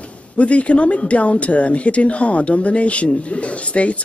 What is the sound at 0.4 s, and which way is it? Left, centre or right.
Speech, left.